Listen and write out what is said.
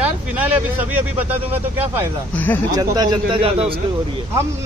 यार, फिनाले अभी सभी अभी बता दूंगा तो क्या फायदा? जनता जनता ज्यादा उसमें हो रही है। हम।